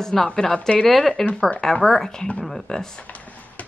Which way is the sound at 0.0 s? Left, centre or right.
Centre.